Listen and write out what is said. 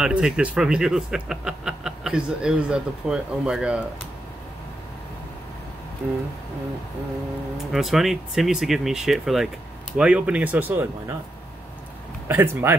To take this from you. Because it was at the point, oh my god. You know what's funny? Tim used to give me shit for like, why are you opening it so slow? Like, why not? It's my